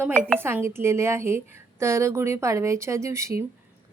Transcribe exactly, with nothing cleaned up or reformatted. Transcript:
माहिती सांगितलेले आहे. तर गुढीपाडव्याच्या दिवशी.